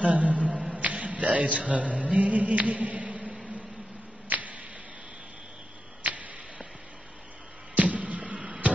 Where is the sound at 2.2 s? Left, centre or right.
Right.